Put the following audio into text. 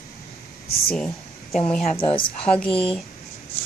Let's see. Then we have those Huggy.